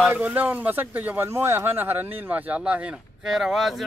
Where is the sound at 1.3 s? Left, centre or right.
Right; by 2.9 s centre.